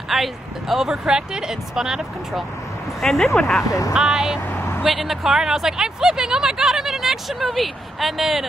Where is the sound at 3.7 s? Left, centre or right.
Left.